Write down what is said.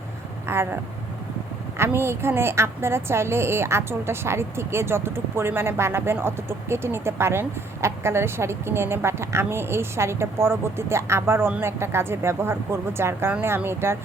আর আমি এখানে আপনারা চাইলে এই আঁচলটা শাড়ির থেকে যতটুকু পরিমাণে বানাবেন অতটুকু কেটে নিতে পারেন এক কালারের শাড়ি কিনে এনে। বাট আমি এই শাড়িটা পরবর্তীতে আবার অন্য একটা কাজে ব্যবহার করব, যার কারণে আমি এটার